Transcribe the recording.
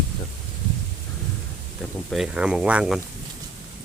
ครับ แต่ผมไปหาหมองว่างก่อน